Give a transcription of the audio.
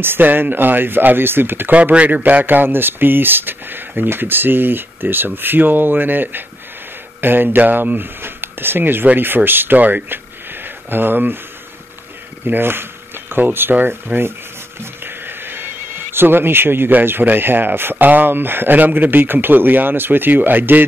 Since then, I've obviously put the carburetor back on this beast, and you can see there's some fuel in it, and this thing is ready for a start. You know, cold start, right? So let me show you guys what I have. And I'm going to be completely honest with you. I did